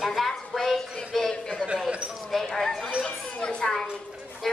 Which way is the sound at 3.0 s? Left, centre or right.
Left.